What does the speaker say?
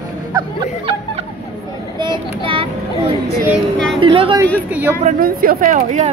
70, 80. Y luego dices que yo pronuncio feo.